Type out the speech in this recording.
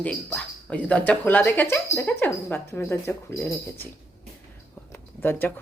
দেখবা, ওই যে দরজা খোলা দেখেছে, দেখেছো? আমি বাথরুমের দরজা খুলে রেখেছি, দরজা।